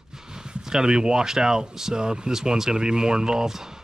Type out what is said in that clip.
It's got to be washed out, so this one's going to be more involved.